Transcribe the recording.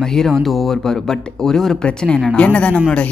Hero வந்து over power. But ஒரே ஒரு பிரச்சனை என்னன்னா, என்னதான் நம்மளோட